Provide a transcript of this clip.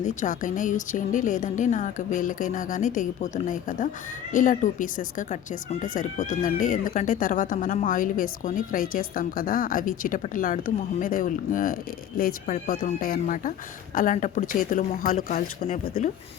చాకైనా use చేయండి, లేదంటే నాకు వేళ్ళకైనా కానీ తెగిపోతున్నాయి కదా, ఇలా 2 పీసెస్గా కట్ చేసుకుంటే సరిపోతుందండి. ఎందుకంటే తర్వాత మనం ఆయిల్ వేసుకొని ఫ్రై చేస్తాం కదా, అవి చిటపటలాడుతూ మొహం మీద లేచి పడిపోతూ ఉంటాయి అన్నమాట. అలాంటప్పుడు చేతులు మొహాలు కాల్చుకునే బదులు.